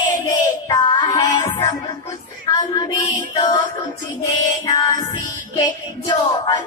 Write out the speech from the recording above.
देता है सब कुछ, हम भी तो कुछ देना सीखे। जो।